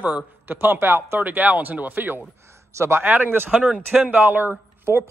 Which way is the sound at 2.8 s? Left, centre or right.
Right.